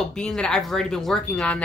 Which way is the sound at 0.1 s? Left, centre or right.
Centre.